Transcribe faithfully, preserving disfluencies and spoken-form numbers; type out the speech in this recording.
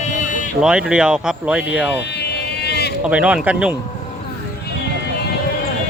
ร้อยเดียวครับร้อยเดียว เอาไปนอนกันยุ่ง